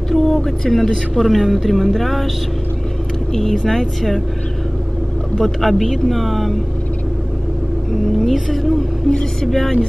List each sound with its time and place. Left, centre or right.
0.1 s speech: centre
3.3 s speech: centre
5.4 s speech: centre
8.3 s speech: centre
9.1 s speech: left
9.5 s speech: centre